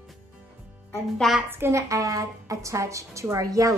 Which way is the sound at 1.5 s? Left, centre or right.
Right.